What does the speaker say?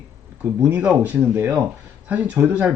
그 문의가 오시는데요. 사실 저희도 잘